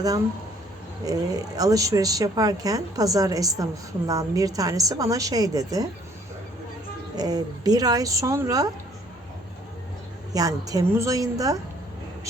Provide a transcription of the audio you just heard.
Alışveriş yaparken pazar esnafından bir tanesi bana şey dedi. Bir ay sonra, yani Temmuz ayında.